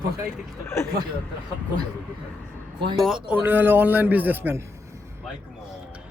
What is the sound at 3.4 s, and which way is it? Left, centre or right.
A man's voice, right.